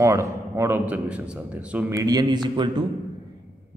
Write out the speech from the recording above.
Odd observations are there. So median is equal to